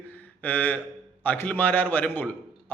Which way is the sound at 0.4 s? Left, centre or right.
Left.